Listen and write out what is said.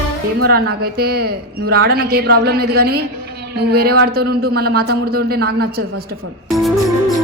ఏమోరా, నాకైతే నువ్వు రావడం నాకు ఏ ప్రాబ్లం లేదు, కానీ నువ్వు వేరే వాడితో ఉంటూ మళ్ళీ మా తమ్ముడితో ఉంటే నాకు నచ్చదు first of all.